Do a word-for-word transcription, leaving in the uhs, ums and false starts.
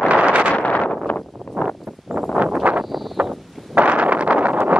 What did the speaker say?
(no speech)